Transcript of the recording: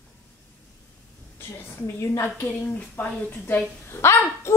Trust me, you're not getting me fired today. I'm